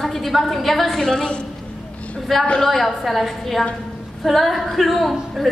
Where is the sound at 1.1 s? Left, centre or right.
Centre.